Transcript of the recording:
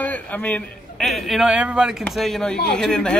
I mean, you know, everybody can say, you know, you get hit in the head.